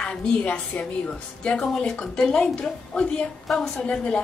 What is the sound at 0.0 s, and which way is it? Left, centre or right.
A woman's voice, centre.